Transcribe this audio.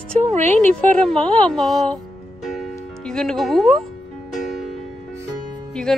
It's too rainy for the mama. You gonna go boo-boo? You gonna